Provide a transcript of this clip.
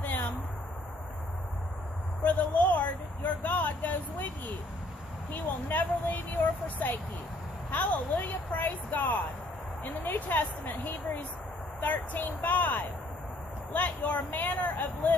Them, for the Lord your God goes with you. He will never leave you or forsake you. Hallelujah, praise God. In the New Testament, Hebrews 13:5, let your manner of living